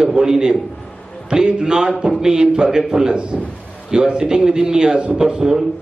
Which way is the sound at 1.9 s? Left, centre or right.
Centre.